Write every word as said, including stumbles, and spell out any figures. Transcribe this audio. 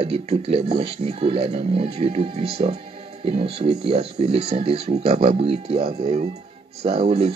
Toutes les branches Nicolas dans mon Dieu Tout-Puissant. Et nous souhaitons à ce que le Saint-Esprit capable de avec eux. Ça.